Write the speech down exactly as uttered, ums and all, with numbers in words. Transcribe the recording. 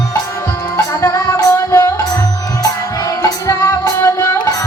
দাদারা বলো, দিদিরা বলো।